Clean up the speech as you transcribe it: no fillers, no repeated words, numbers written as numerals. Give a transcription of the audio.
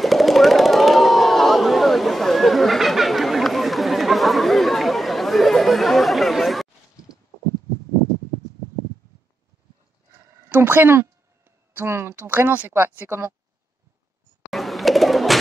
Ton prénom. Ton prénom, c'est quoi? C'est comment?